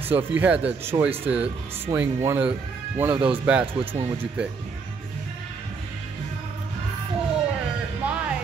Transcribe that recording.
So if you had the choice to swing one of those bats, which one would you pick? For my